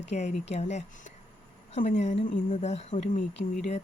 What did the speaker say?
ആയിരിക്കാം അല്ലേ. അപ്പോൾ ഞാനും ഇന്നിതാ ഒരു മേക്കിംഗ് വീഡിയോ.